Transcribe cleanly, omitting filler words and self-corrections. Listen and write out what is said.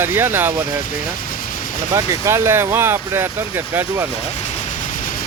રહ્યા ને આ વર્ષે ચીણા. અને બાકી કાલે વાં આપણે ટાર્ગેટ કાઢવાનો હે.